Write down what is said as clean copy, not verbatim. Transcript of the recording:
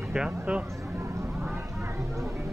Piatto.